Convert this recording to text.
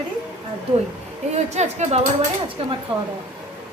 আর দই। এই হচ্ছে আজকে বাবার বাড়ি আজকে আমার খাওয়া দাওয়া।